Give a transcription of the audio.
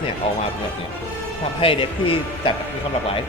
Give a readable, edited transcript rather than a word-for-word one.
เนี่ยออกมาเป็นแบบเนี้ยทำให้ deck ที่จัดมีความหลากหลาย